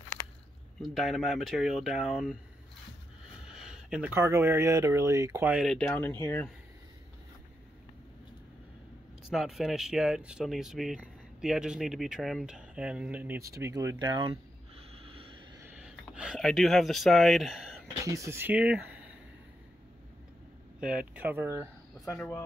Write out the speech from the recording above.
Dynamat material down in the cargo area to really quiet it down in here. It's not finished yet. It still needs to be, the edges need to be trimmed and it needs to be glued down. I do have the side pieces here that cover the fender well.